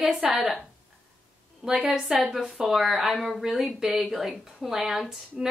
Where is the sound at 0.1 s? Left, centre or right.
Centre.